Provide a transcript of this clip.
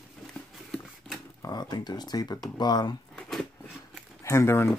I think there's tape at the bottom, hindering the